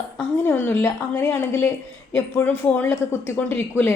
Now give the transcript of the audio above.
അങ്ങനെയൊന്നുമില്ല. അങ്ങനെയാണെങ്കിൽ എപ്പോഴും ഫോണിലൊക്കെ കുത്തിക്കൊണ്ടിരിക്കൂലേ?